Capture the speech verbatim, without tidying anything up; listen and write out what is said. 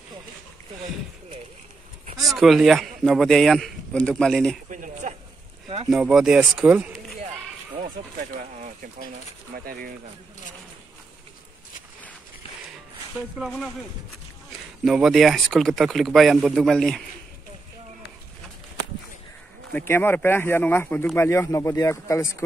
School ya Navodaya yan Bundukmalini Navodaya School. Navodaya School kita kulik bayan Bundukmalini. Kemar pe ya nonga Bundukmalio Navodaya ketal school.